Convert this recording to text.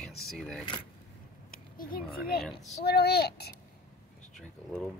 Can't see that. You can see that little ant. Just drink a little.